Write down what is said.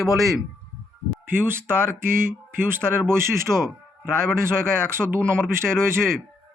বলে? ফিউজ তার কি? ফিউজ তারের বৈশিষ্ট্য রায়মার্টিন সহায়িকায় 102 নম্বর পৃষ্ঠায় রয়েছে।